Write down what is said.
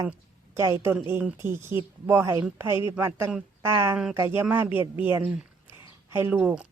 ใจตนเองที่คิดบ่ให้ภัยพิบัติต่างๆก็อย่ามาเบียดเบียน ให้ลูก